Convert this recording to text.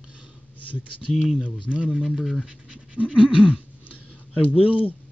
16, that was not a number. I will